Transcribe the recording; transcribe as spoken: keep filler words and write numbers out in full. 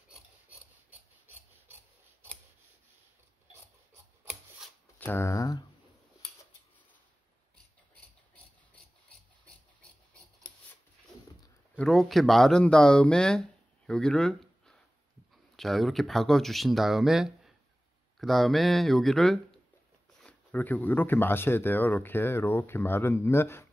자, 이렇게 마른 다음에 여기를 자, 이렇게 박아 주신 다음에 그 다음에 여기를 이렇게 이렇게 마셔야 돼요. 이렇게 이렇게 마르면.